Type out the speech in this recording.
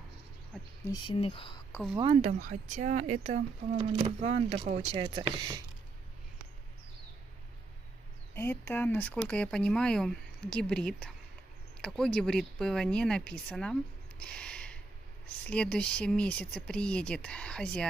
Отнесены к вандам, хотя это, по-моему, не ванда получается. Это, насколько я понимаю, гибрид. Какой гибрид, было не написано. В следующем месяце приедет хозяин.